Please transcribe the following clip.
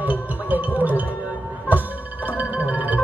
ไม่เห็นพูดอะไรเลย